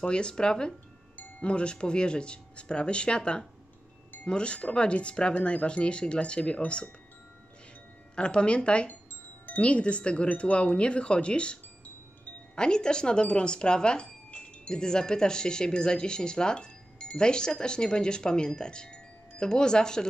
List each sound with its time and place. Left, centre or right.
0.0 s speech: centre
8.2 s speech: centre
12.5 s speech: centre